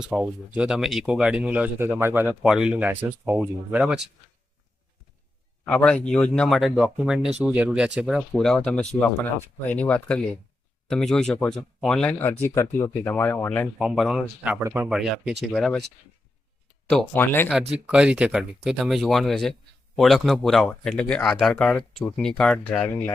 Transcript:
હોવું જોઈએ. જો તમે ઇકો ગાડીનું લો છો તો તમારી પાસે ફોર વ્હીલનું લાયસન્સ હોવું જોઈએ, બરાબર છે? આપણા યોજના માટે ડોક્યુમેન્ટની શું જરૂરિયાત છે, બરાબર? પુરાવા તમે શું આપવાના, એની વાત કરી લઈએ. તમે જોઈ શકો છો, ઓનલાઈન અરજી કરતી વખતે તમારે ઓનલાઈન ફોર્મ ભરવાનું, આપણે પણ ભરી આપીએ છીએ, બરાબર છે? તો ઓનલાઈન અરજી કઈ રીતે કરવી, તો તમે જોવાનું રહેશે. ઓળખનો પુરાવો એટલે કે આધાર કાર્ડ, ચૂંટણી કાર્ડ, ડ્રાઇવિંગ.